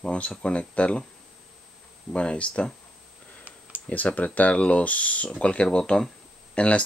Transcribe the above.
Vamos a conectarlo. Bueno, ahí está. Y es apretar cualquier botón. En la